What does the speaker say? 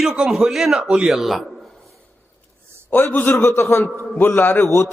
এরকম হইলে না অলি আল্লাহ। ওই বুজুর্গ তখন বলল, আরে ও।